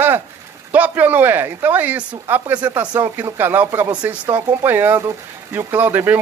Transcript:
Top ou não é? Então é isso, apresentação aqui no canal para vocês que estão acompanhando. E o Claudemir